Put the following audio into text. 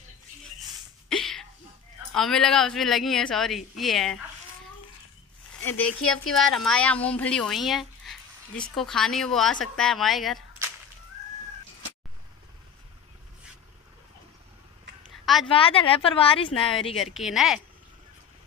हमें लगा उसमें लगी है, सॉरी ये है। देखिए अब की बार हमारे यहाँ मूंगफली हुई है, जिसको खानी हो वो आ सकता है हमारे घर। आज बादल है पर बारिश ना है मेरी घर की ना।